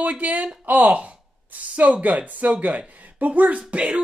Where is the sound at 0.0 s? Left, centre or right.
Right.